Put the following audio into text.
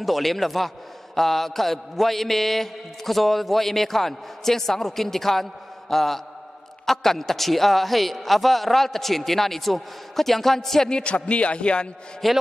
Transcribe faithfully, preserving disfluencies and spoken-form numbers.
Do lem lova Y M A Khawzawl Y M A khan cheng sang rukin ti khan akan ta thi a hei ava ral ta thin tina ni chu khatiang khan chiat ni that ni a hian. Hello.